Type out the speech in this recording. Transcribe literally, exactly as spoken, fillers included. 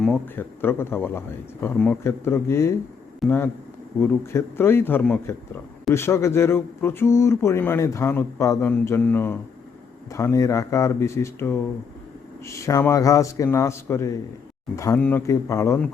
ধর্মক্ষেত্র কথা বলা হয়েছে। ধর্মক্ষেত্র কি না কুরুক্ষেত্রই ধর্মক্ষেত্র। কৃষক যেরূপ প্রচুর পরিমাণে ধান উৎপাদন জন্য ধানের আকার বিশিষ্ট শ্যামা ঘাসকে নাশ করে ধান্যকে পালন।